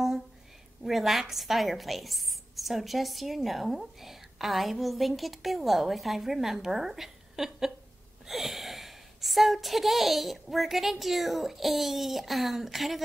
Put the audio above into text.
Relax Fireplace. So just so you know, I will link it below if I remember. So today we're going to do a kind of